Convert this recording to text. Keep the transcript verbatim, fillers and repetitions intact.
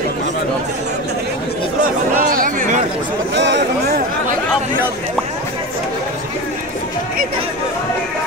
أبيض.